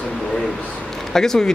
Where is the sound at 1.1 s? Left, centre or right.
Centre.